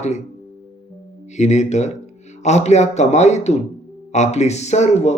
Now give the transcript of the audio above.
हिने तर आपल्या कमाईतून आपली सर्व.